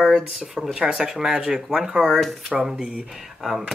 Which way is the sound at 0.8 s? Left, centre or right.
Centre.